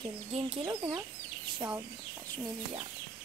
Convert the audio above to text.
खेलो, game खेलोगे ना? शाबाश मेरी जान।